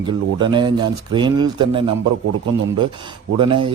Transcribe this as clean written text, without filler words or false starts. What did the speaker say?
ഉടനെ ഞാൻ സ്ക്രീനിൽ തന്നെ നമ്പർ കൊടുക്കുന്നുണ്ട്. ഉടനെ.